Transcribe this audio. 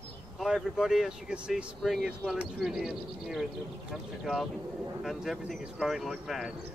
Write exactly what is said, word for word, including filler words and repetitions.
Hi everybody, as you can see, spring is well and truly in here in the Hampshire garden and everything is growing like mad.